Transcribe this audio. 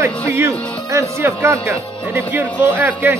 For you, MC Afghanka, and the beautiful Afghan.